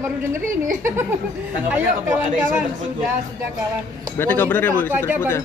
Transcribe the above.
Baru denger ini. Ayo kawan-kawan, sudah kawan. Berarti nggak benar ya, Bu, isu tersebut ya?